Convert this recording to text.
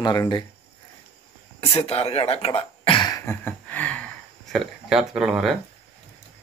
ఉన్నారండి సితారగాడు అక్కడ. సరే జాగ్రత్త పిల్లలు మరి.